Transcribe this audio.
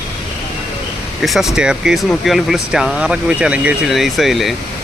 ആ stair case നോക്കിയാലും full സ്റ്റാറൊക്കെ വെച്ച് അലങ്കരിച്ചില്ല, നൈസായില്ലേ?